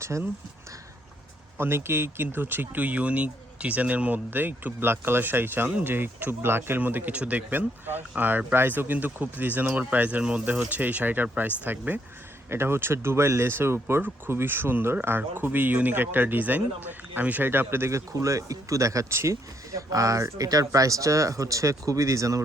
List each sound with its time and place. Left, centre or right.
1.5 s speech: right
12.5 s speech: right
18.1 s speech: right